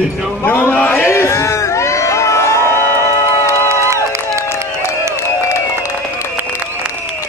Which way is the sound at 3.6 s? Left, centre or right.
Right.